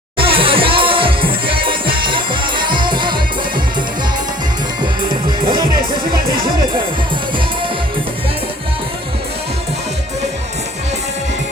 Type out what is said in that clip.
सन्माननीय शशिकांतजी शिंदे सर.